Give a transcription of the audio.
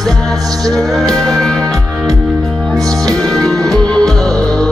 Disaster. This brutal love.